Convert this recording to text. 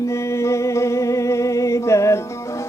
Neyden?